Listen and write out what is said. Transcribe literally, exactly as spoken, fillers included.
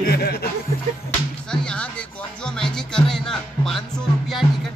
Sir यहाँ देखो, अब जो मैजिक कर रहे हैं ना, पाँच सौ रुपया टिकट।